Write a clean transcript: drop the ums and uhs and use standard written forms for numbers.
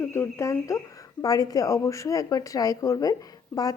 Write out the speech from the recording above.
দুর্দান্ত। বাড়িতে অবশ্যই একবার ট্রাই করবেন। বা।